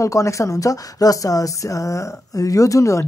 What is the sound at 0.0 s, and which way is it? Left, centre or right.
A woman's voice, left.